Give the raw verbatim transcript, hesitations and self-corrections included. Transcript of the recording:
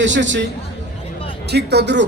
এসেছি, ঠিক তদ্রূপ।